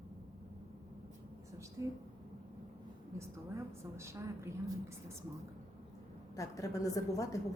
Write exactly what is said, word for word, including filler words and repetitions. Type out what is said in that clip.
І завжди місто Лев залишає приємний післясмак. Так, треба не забувати.